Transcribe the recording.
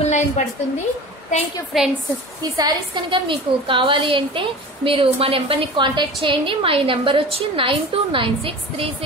9 పడుతుంది. Thank you friends. ఈ శారీస్ కనుక మీకు కావాలి అంటే మీరు మా నెంబర్ని కాంటాక్ట్ చేయండి. మా ఈ నెంబర్ వచ్చి 929636.